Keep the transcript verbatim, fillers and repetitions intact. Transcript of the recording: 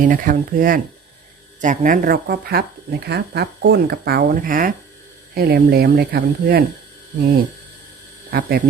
นี่นะคะเพื่อนๆ จากนั้นเราก็พับนะคะ พับก้นกระเป๋านะคะ ให้แหลมๆเลยค่ะเพื่อนๆนี่ พับแบบ